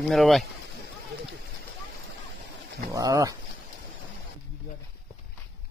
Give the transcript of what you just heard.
Mirabai. Wow.